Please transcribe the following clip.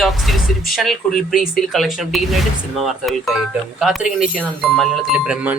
YouTube channel. കൂടുതൽ pre sale collection അപ്ഡേറ്റിനായിട്ടും cinema വാർത്തകൾക്കായിട്ടും കാത്തിരിക്കേണ്ടി ചെയ്യാൻ നമുക്ക് മലയാളത്തിലെ ബ്രഹ്മാണ്ഡ.